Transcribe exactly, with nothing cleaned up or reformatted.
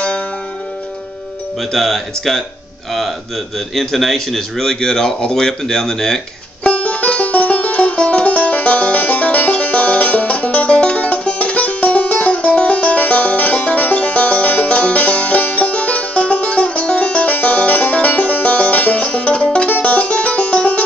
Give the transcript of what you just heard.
But uh, it's got uh, the, the intonation is really good all, all the way up and down the neck.